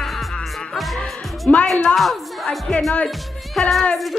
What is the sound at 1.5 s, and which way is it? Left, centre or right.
Speech, left.